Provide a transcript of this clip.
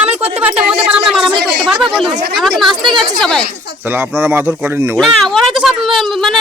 মারামারি করতে পারতাম, ওদের আমরা মারামারি করতে পারবো বলুন? আমরা তো নাচতে গেছি সবাই। তাহলে আপনারা মারধর করেননি ওরা? না, ওরাই তো সব মানে।